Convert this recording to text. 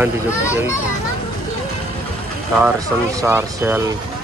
ગાંધી ચોકી આવી છે. કાર સંસાર સેલ.